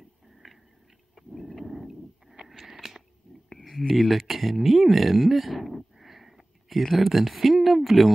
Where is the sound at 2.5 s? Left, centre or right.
Centre.